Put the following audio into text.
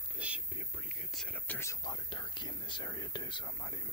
This should be a pretty good setup. There's a lot of turkey in this area too, so I might even